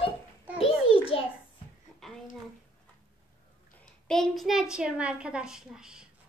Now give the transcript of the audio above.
Biz yiyeceğiz. Aynen. Benimkini açıyorum arkadaşlar.